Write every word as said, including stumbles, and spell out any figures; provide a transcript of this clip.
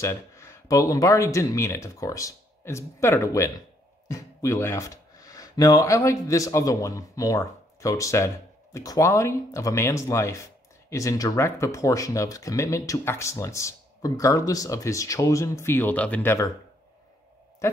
Said. But Lombardi didn't mean it, of course. It's better to win. We laughed. No, I like this other one more, Coach said. The quality of a man's life is in direct proportion of his commitment to excellence, regardless of his chosen field of endeavor.